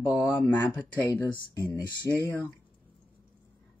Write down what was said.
Boil my potatoes in the shell.